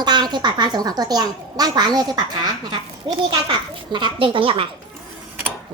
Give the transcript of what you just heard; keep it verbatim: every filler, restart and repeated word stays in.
กลางคือปรับความสูงของตัวเตียง ด้านขวามือคือปรับขานะครับ วิธีการปรับนะครับ ดึงตัวนี้ออกมา